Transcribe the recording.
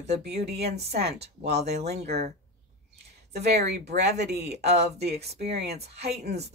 the beauty and scent while they linger. The very brevity of the experience heightens